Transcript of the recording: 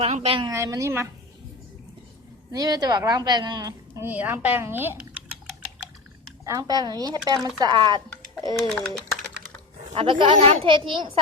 ล้างแปรงยังไงมานี่มา นี่แม่จะบอกล้างแปรงยังไงนี่ล้างแปรงอย่างนี้ ล้างแปรงอย่างนี้ให้แปรงมันสะอาด เออ อ่ะแล้วก็เอาน้ำเททิ้ง